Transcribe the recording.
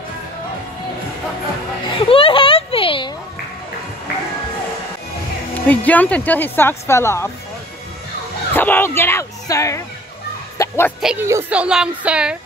What happened? He jumped until his socks fell off. Come on, get out, sir. What's taking you so long, sir?